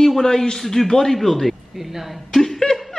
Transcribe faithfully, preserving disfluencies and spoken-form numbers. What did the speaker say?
When I used to do bodybuilding. You lie.